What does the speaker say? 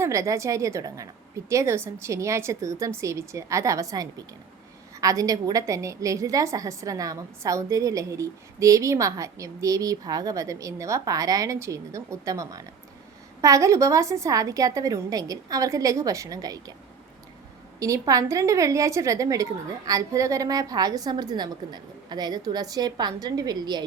വ്രതാചാര്യ തുടങ്ങണം. പിറ്റേ ദിവസം ശനിയാഴ്ച തീർത്ഥം സേവിച്ച് അത് അവസാനിപ്പിക്കണം. അതിന്റെ കൂടെ തന്നെ ലളിതാ സഹസ്രനാമം, സൗന്ദര്യലഹരി, ദേവീ മഹാത്മ്യം, ദേവീ ഭാഗവതം എന്നിവ പാരായണം ചെയ്യുന്നതും ഉത്തമമാണ്. പകൽ ഉപവാസം സാധിക്കാത്തവരുണ്ടെങ്കിൽ അവർക്ക് ലഘുഭക്ഷണം കഴിക്കാം. ഇനി 12 വെള്ളിയാഴ്ച വ്രതം എടുക്കുന്നത് അത്ഭുതകരമായ ഭാഗ്യസമൃദ്ധി നമുക്ക് നൽകും. അതായത് തുടർച്ചയായി 12 വെള്ളിയാഴ്ച.